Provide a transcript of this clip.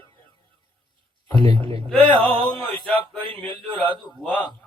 ભલે. એ હવ નો હિસાબ કરીને મેલજો રાજુ ભુવા.